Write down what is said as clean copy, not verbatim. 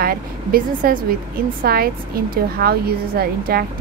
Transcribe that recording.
Businesses with insights into how users are interacting.